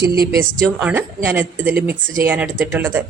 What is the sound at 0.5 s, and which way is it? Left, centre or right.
Speech, centre.